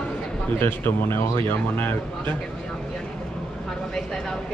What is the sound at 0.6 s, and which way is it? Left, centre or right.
Speech, left.